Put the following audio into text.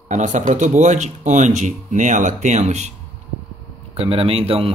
A nossa protoboard, onde nela temos, o cameraman dá um